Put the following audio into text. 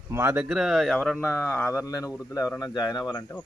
మా దగ్గర ఎవరన్నా ఆదరణ లేని వృద్ధులు ఎవరన్నా జాయిన్ అవ్వాలంటే.